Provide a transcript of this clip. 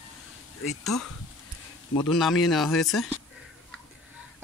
এই তো মধু নামিয়ে নেওয়া হয়েছে।